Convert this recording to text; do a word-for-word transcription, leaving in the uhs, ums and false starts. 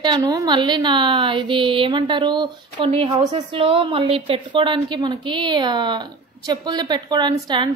పెట్టాను. మళ్ళీ నా ఇది ఏమంటారు, కొన్ని హౌసెస్లో మళ్ళీ పెట్టుకోవడానికి మనకి చెప్పుల్ని పెట్టుకోవడానికి స్టాండ్.